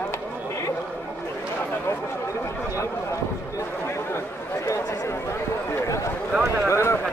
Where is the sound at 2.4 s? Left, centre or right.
Left.